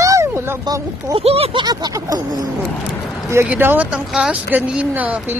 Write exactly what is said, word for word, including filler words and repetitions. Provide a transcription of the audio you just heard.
Ay, wala bang ko. Iya gidawat ang cash ganina.